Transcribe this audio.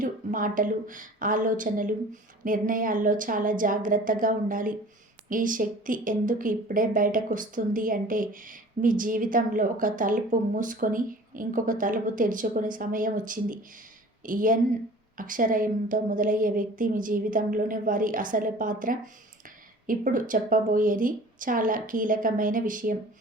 మాటలు, ఆలోచనలు, నిర్ణయాల్లో చాలా జాగ్రత్తగా ఉండాలి. ఈ శక్తి ఎందుకు ఇప్పుడే బయటకు వస్తుంది అంటే, మీ జీవితంలో ఒక తలుపు మూసుకొని ఇంకొక తలుపు తెరుచుకునే సమయం వచ్చింది. ఎన్ అక్షరంతో మొదలయ్యే వ్యక్తి మీ జీవితంలోనే వారి అసలు పాత్ర ఇప్పుడు చెప్పబోయేది చాలా కీలకమైన విషయం.